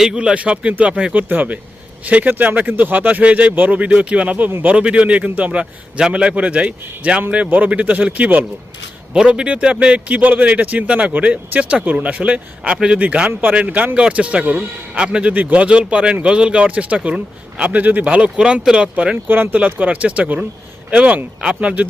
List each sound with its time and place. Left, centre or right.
0.0 s speech: centre
9.1 s speech: centre
19.3 s speech: right